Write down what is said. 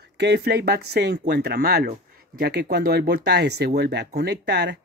que el flyback se encuentra malo, ya que cuando el voltaje se vuelve a conectar,